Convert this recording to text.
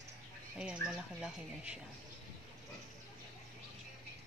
Ayan, malaki-laki na siya.